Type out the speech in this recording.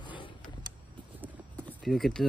If you look at